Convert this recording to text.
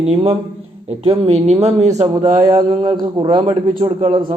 ഏറ്റവും മിനിമം ഈ സമുദായാംഗങ്ങൾക്ക് ഖുർആൻ പഠിപ്പിച്ചു കൊടുക്കാനുള്ള ഒരു.